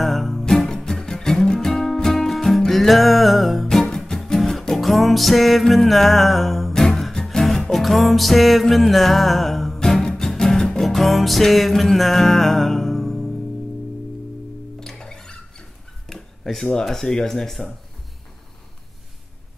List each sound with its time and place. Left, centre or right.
0.0 s music: centre
6.7 s music: centre
10.0 s music: centre
14.8 s music: centre
16.1 s speech: centre